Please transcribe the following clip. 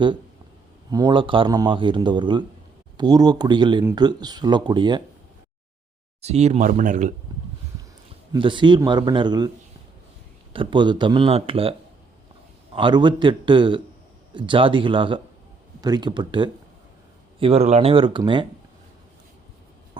மூல காரணமாக இருந்தவர்கள் பூர்வக்குடிகள் என்று சொல்லக்கூடிய சீர்மரபினர்கள். இந்த சீர்மரபினர்கள் தற்போது தமிழ்நாட்டில் 68 ஜாதிகளாக பிரிக்கப்பட்டு இவர்கள் அனைவருக்குமே.